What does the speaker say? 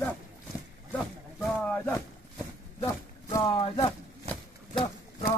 Left, left, right, left, left, right, left, left, right.